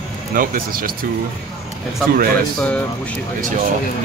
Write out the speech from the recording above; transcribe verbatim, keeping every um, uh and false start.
Nope, this is just two And some two rares. Collector bullshit. It's your.